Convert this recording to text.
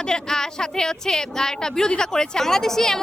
আমাদের সাথে হচ্ছে একটা বিরোধিতা করেছে। বাংলাদেশে এমন।